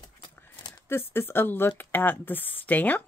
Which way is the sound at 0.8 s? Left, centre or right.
Left.